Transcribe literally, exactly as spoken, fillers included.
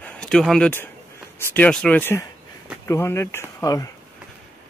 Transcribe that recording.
Two hundred stairs রয়েছে, two hundred আর।